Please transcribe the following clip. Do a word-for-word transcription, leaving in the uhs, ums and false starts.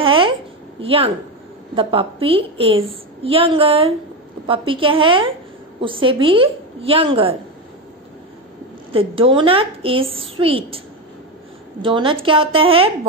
है? Young. The puppy is younger. Puppy क्या है? उससे भी younger. The donut is sweet. Donut क्या होता है?